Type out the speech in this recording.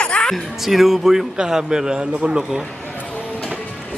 Sinubo yung camera. Loko-loko.